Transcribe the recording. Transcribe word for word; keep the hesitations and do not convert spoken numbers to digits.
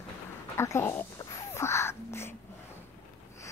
Okay, fuck.